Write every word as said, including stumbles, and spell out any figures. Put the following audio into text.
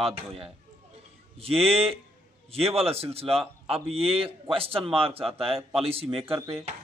हाथ धोया है। ये ये वाला सिलसिला, अब ये क्वेश्चन मार्क्स आता है पॉलिसी मेकर पे।